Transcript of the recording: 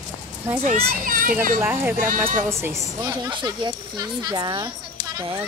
Mas é isso. Chegando lá, eu gravo mais pra vocês. Bom, gente, cheguei aqui já, né?